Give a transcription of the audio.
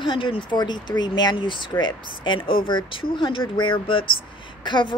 243 manuscripts and over 200 rare books covering.